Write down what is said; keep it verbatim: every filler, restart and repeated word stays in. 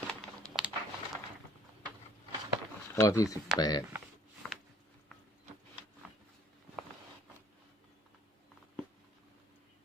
ข้อที่สิบแปด